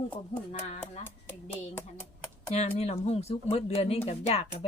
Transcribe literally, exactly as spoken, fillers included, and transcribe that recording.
หุ่งกับหุ่งนานะแดงๆหั่นนะ ยามนี่ลำหุ่งซุกมืดเดือนนี้กับยากกับ